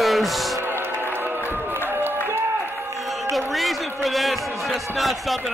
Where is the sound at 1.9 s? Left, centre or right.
Right.